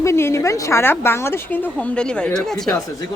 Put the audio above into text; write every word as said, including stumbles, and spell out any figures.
নিয়ে নেবেন, সারা বাংলাদেশ কিন্তু হোম ডেলিভারি, ঠিক আছে? ফিতা আছে যে।